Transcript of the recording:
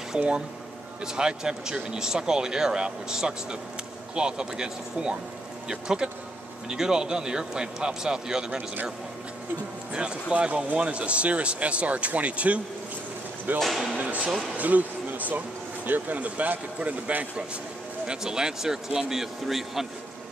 Form, it's high temperature, and you suck all the air out, which sucks the cloth up against the form. You cook it. When you get all done, the airplane pops out the other end as an airplane. That's the 501 is a Cirrus SR-22, built in Minnesota, Duluth, Minnesota. The airplane in the back, it put into bankruptcy. That's a Lancair Columbia 300.